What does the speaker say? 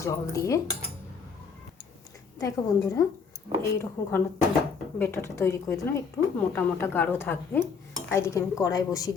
জল দিয়ে। দেখো বন্ধুরা, এইরকম ঘনত্বের বেটারটা তৈরি করে দিলাম, একটু মোটা মোটা গাঢ় থাকবে। আর এদিকে আমি কড়াই বসিয়ে।